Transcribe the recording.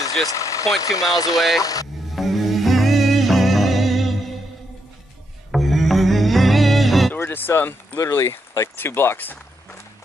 It's just 0.2 miles away. So we're just literally like 2 blocks.